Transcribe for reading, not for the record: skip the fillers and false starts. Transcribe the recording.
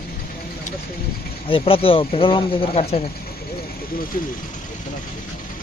అది ఎప్పుడు వస్తుందో పెట్రోల్ పంప్ దగ్గర కట్ సైడ్. వచ్చింది.